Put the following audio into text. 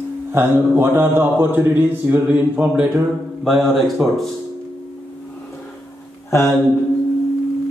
And what are the opportunities, you will be informed later by our experts. And